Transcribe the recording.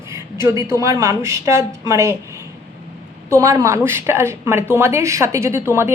যদি তোমার মানুষটা মানে তোমাদের সাথে যদি তোমাদের।